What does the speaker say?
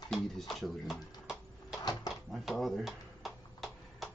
Feed his children. My father.